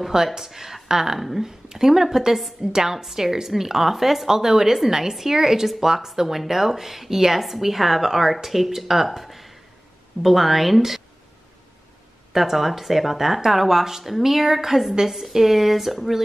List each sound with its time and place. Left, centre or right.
0.1 s a woman's voice: centre
12.3 s speech: centre